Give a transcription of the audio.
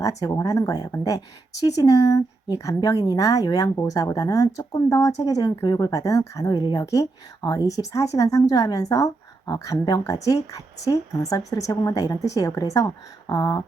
제공을 하는 거예요. 근데 취지는 이 간병인이나 요양보호사보다는 조금 더 체계적인 교육을 받은 간호 인력이 24시간 상주하면서 간병까지 같이 서비스를 제공한다 이런 뜻이에요. 그래서